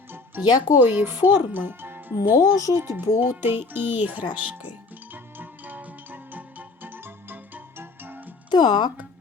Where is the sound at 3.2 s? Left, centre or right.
Right.